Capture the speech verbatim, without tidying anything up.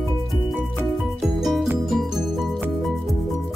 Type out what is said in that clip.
(no speech)